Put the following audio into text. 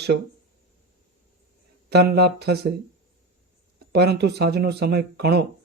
ધન લાભ થશે, પરંતુ સાંજનો સમય ઘણો.